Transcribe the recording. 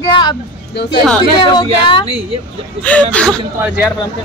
गया, अब पीएचडी में हो गया। नहीं, ये उस समय तुम्हारे JR।